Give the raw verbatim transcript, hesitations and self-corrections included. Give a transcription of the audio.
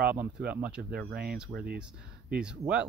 Problem throughout much of their reigns, where these these wetlands.